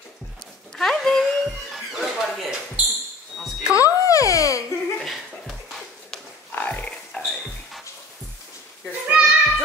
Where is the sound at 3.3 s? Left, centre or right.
Centre.